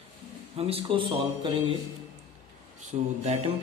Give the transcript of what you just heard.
हम इसको सॉल्व करेंगे। So that.